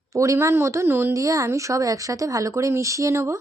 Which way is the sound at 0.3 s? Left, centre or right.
Right.